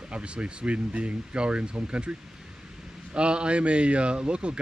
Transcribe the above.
Obviously, Sweden being Fjällräven's home country. I am a local